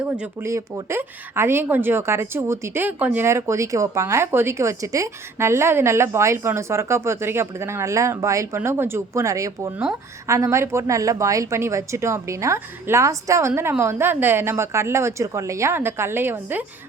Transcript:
கொஞ்சம் புளியை போட்டு அதையும் கொஞ்சம் கரைச்சி ஊற்றிட்டு கொஞ்சம் நேரம் கொதிக்க வைப்பாங்க. கொதிக்க வச்சுட்டு நல்லா அது நல்லா பாயில் பண்ணணும். சொரக்காய் பொறுத்த வரைக்கும் அப்படி தானே, நல்லா பாயில் பண்ணணும். கொஞ்சம் உப்பு நிறைய போடணும். அந்த மாதிரி போட்டு நல்லா பாயில் பண்ணி வச்சுட்டோம் அப்படின்னா லாஸ்ட்டாக வந்து நம்ம வந்து அந்த நம்ம கடலை வச்சுருக்கோம் இல்லையா, அந்த கடலையை வந்து